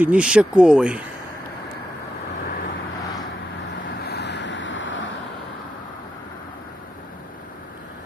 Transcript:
Ніщаковий.